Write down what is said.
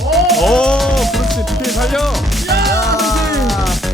오, 그렇지. 디테일 살려. 야!